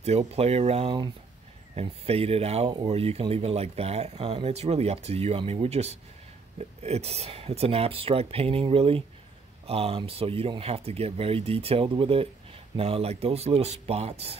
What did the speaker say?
Still play around and fade it out, or you can leave it like that. It's really up to you. I mean, it's an abstract painting really, so you don't have to get very detailed with it. Now, like those little spots.